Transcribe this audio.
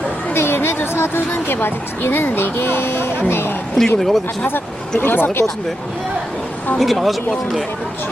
근데 얘네도 사두는 게 맞을. 얘네는 4개네. 근데 이거 내가 봤을 때 진짜 아, 다섯, 여섯 좀 인기 많을 것 개다. 같은데. 아, 인기 많아질 것 같은데. 그치.